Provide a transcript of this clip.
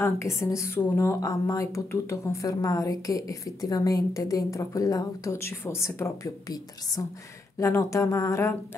Anche se nessuno ha mai potuto confermare che effettivamente dentro a quell'auto ci fosse proprio Peterson. La nota amara.